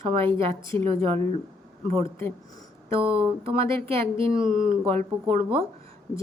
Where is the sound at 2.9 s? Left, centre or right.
Right.